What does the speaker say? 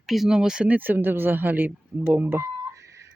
Пізно восени це буде взагалі бомба.